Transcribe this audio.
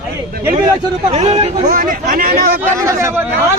8 లక్షల రూపాయలు.